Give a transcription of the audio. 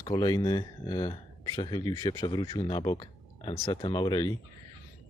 Kolejny przechylił się, przewrócił na bok Ensete Maureli.